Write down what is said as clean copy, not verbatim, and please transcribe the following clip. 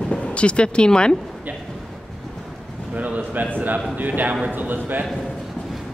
She's 15-1? Yeah. Good, Elizabeth, sit up and do it downwards, Elizabeth.